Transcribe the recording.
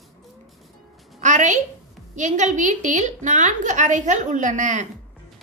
அறை. எங்கள் வீட்டில் 4 அறைகள் உள்ளன.